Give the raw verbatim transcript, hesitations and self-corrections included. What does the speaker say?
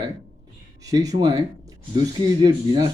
সেই সময় দুষ্কৃতীদের বিনাশ।